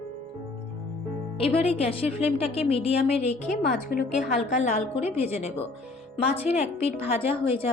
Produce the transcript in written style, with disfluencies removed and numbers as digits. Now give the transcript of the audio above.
এবারে গ্যাসের ফ্লেমটাকে মিডিয়ামে রেখে মাছগুলোকে হালকা লাল করে ভেজে নেব। মাছের এক পিঠ ভাজা হয়ে।